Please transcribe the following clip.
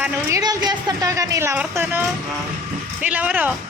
నువ్వు వీడియోలు చేస్తుంటావు కానీ నీ లవర్తోను, నీ లవరు.